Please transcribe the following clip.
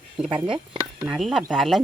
இங்கே பாருங்கள், நல்லா.